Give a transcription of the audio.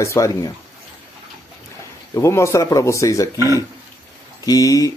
Farinha. Eu vou mostrar para vocês aqui que